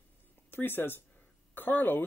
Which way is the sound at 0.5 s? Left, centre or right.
Left.